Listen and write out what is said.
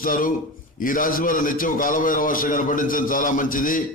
ఈ రాశి వారు నిత్యం కాలభైరవాష్టకాన్ని పఠించడం చాలా మంచిది.